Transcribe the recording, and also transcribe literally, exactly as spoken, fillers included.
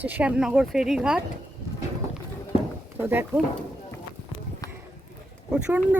শ্যামনগর ফেরিঘাট। তো দেখো প্রচণ্ড।